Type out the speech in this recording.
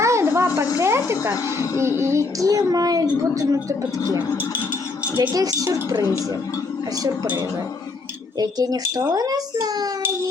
Два пакетика, які мають бути, ну, типу такі. Яких сюрпризів. Сюрпризи, які ніхто не знає.